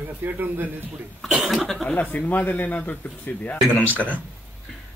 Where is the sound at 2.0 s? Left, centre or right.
Left.